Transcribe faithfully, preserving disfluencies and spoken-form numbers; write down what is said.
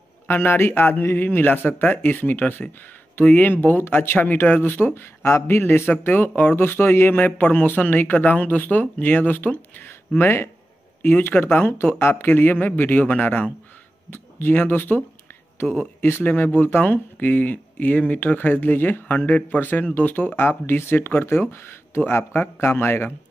अनाड़ी आदमी भी मिला सकता है इस मीटर से। तो ये बहुत अच्छा मीटर है दोस्तों, आप भी ले सकते हो। और दोस्तों ये मैं प्रमोशन नहीं कर रहा हूँ दोस्तों, जी हाँ दोस्तों, मैं यूज करता हूँ तो आपके लिए मैं वीडियो बना रहा हूँ। जी हाँ दोस्तों, तो इसलिए मैं बोलता हूँ कि ये मीटर खरीद लीजिए, हंड्रेड परसेंट दोस्तों आप डी सेट करते हो तो आपका काम आएगा।